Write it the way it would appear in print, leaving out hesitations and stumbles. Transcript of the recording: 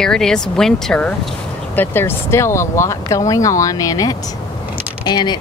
Here it is winter, but there's still a lot going on in it. And it